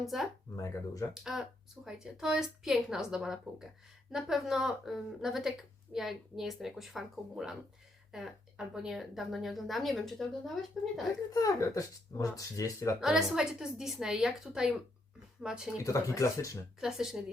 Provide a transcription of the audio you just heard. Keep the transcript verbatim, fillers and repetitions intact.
Mega duże. A słuchajcie, to jest piękna ozdoba na półkę. Na pewno, ym, nawet jak ja nie jestem jakąś fanką Mulan, e, albo nie, dawno nie oglądałam, nie wiem, czy ty oglądałeś? Pewnie tak. Tak, tak, ale też może No. trzydzieści lat temu. No ale słuchajcie, to jest Disney, jak tutaj macie nie I to taki podobać? Klasyczny. Klasyczny.